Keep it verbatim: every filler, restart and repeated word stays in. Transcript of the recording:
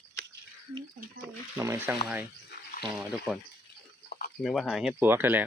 หน่อไม้สังไพร อ๋อทุกคน นึกว่าหาเห็ดปวกเธอแหละ.